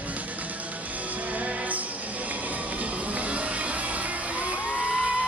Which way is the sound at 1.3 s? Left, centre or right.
Right.